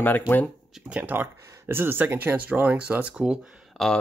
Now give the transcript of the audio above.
Automatic win. Can't talk. This is a second chance drawing, so that's cool.